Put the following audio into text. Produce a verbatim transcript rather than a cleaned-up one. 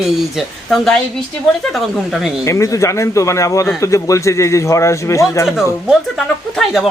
গিয়েছে, তখন গায়ে বৃষ্টি পড়েছে, তখন ঘুমটা ভেঙে গিয়েছে। এমনি তো জানেন তো, মানে আবহাওয়া দপ্তর যে বলছে যে এই যে ঝড় আসবে, সেটা জানেন বলছে তো, তো? বলছে তো, আমরা কোথায় যাবো?